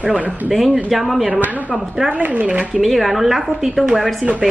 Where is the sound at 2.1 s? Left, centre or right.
Right.